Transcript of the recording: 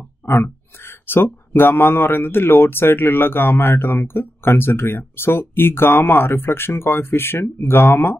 ആണ്. So gamma എന്ന് പറയുന്നത് ലോഡ് സൈഡിലുള്ള ഗാമ ആയിട്ട് നമുക്ക് കൺസിഡർ ചെയ്യാം. സോ ഈ gamma reflection coefficient gamma.